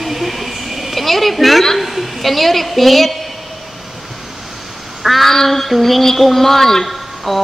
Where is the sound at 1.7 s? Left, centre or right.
Centre.